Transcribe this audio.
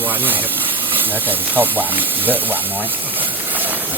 หวานหน่อยครับ แล้วแต่ชอบหวานเยอะหวานน้อย